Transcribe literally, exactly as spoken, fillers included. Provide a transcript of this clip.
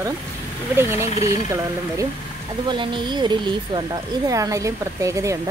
ഇവിടെ ഇങ്ങനെ ഗ്രീൻ കളറിലും വരും. അതുപോലെ തന്നെ ഈ ഒരു ലീഫ് കണ്ടോ, ഇതിനാണേലും പ്രത്യേകതയുണ്ട്.